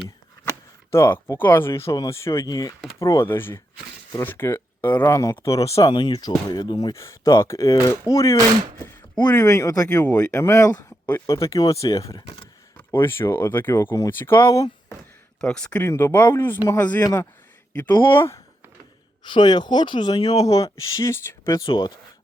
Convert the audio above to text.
Так, показую, що у нас сьогодні в продажі. Трошки ранок то роса, ну нічого, я думаю. Так, уровень отакий ой, ML, отакі о цифри. Ось отакі о, кому цікаво. Так, скрін добавлю з магазина. І того, що я хочу за нього, 6500.